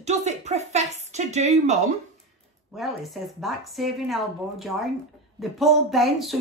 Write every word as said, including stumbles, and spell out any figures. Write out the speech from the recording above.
Does it profess to do, Mum? Well, it says back saving elbow joint. The pole bent so